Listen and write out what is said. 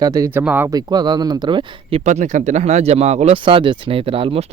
ಖಾತೆಗೆ ಜಮಾ ಆಗಬೇಕು. ಅದಾದ ನಂತರವೇ 20ನೇ ಕಂತಿನ ಹಣ ಜಮಾ ಆಗಲು ಸಾಧ್ಯ ಸ್ನೇಹಿತರೆ. ಆಲ್ಮೋಸ್ಟ್.